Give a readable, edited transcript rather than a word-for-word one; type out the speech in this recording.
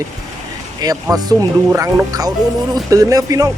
แอบมาซุ่มดูรังนกเขาดูดูดูตื่นแล้วพี่น้อง